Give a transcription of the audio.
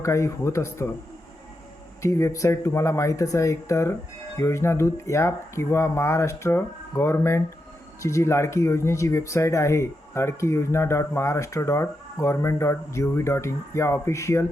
काही होत असतं. ती वेबसाईट तुम्हाला माहीतच आहे, एकतर योजनादूत ॲप किंवा महाराष्ट्र गव्हर्मेंटची जी लाडकी योजनेची वेबसाईट आहे, ladkiyojana.maharashtra.government.gov.in या ऑफिशियल.